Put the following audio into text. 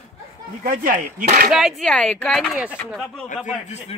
Негодяи, негодяи, конечно. Забыл добавить.